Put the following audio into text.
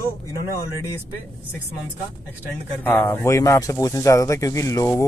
तो इन्होंने ऑलरेडी इस पे 6 मंथ्स का एक्सटेंड कर दिया। हाँ, वही मैं आपसे पूछना चाहता था, क्योंकि लोगों।